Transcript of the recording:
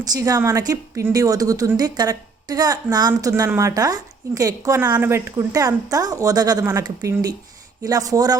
మంచిగా మనకి పిండి ఒదుగుతుంది, కరెక్ట్గా నానుతుందనమాట. ఇంకా ఎక్కువ నానబెట్టుకుంటే అంత ఒదగదు మనకి పిండి. ఇలా 4